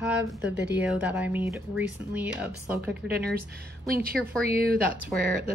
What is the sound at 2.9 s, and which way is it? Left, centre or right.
A woman's voice, right.